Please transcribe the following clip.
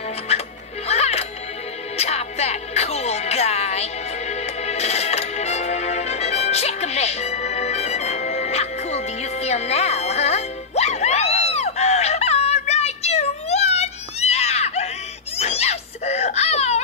Ha! Top that, cool guy. Checkmate! How cool do you feel now, huh? Woohoo! All right, you won! Yeah! Yes! All